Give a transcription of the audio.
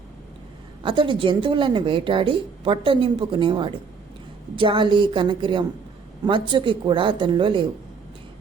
అతడు జంతువులను వేటాడి పొట్ట నింపుకునేవాడు. జాలి, కనికరం మచ్చుకి కూడా అతనిలో లేవు.